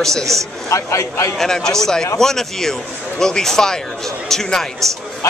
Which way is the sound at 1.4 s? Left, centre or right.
Centre.